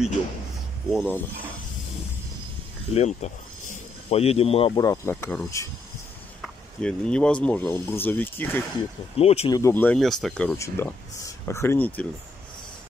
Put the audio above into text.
Видел. Вон она. Лента. Поедем мы обратно, короче. Не, невозможно. Вон грузовики какие-то. Ну, очень удобное место, короче, да. Охренительно.